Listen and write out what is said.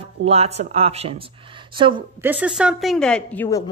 Lots of options. So this is something that you will